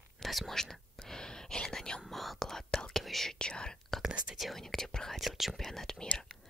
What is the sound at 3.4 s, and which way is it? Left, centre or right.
Whispering, centre.